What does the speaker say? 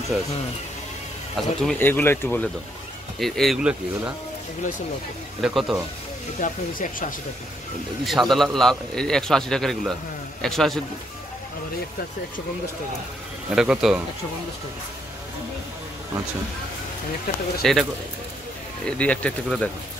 আচ্ছা, তুমি এগুলো একটু বলে দাও। এইগুলো কি? এগুলা? এগুলো হচ্ছে লকেট। এটা কত? এটা আপনার হচ্ছে 180 টাকা। সাদা লাল, লাল, এই 180 টাকার এগুলা। হ্যাঁ। 180। আবার এই একটা আছে 150 টাকা। এটা কত? 150 টাকা। আচ্ছা। একটা একটা করে। সেইটা এটি একটা একটা করে দেখো।